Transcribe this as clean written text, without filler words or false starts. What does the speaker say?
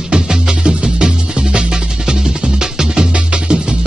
(no speech)